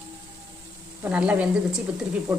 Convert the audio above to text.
இப்போ நல்லா வெந்துக்குச்சு. இப்போ திருப்பி போட்டு.